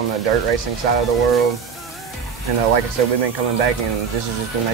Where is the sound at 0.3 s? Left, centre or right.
Right.